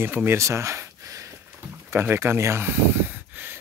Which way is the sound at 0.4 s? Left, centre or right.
Right.